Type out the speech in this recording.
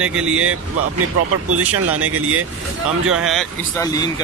के लिए, अपनी प्रॉपर पोजीशन लाने के लिए हम जो है इस तरह लीन।